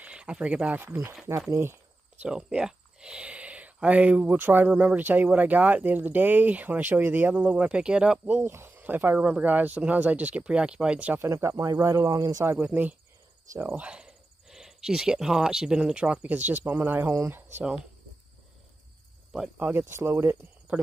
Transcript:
After I get back from Napanee. So, yeah. I will try and remember to tell you what I got at the end of the day when I show you the other load when I pick it up. Well, if I remember, guys, sometimes I just get preoccupied and stuff, and I've got my ride-along inside with me. So, she's getting hot. She's been in the truck because it's just Mom and I home. So, but I'll get this loaded. Pretty